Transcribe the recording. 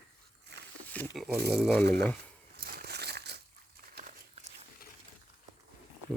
വന്നത് കാണില്ല.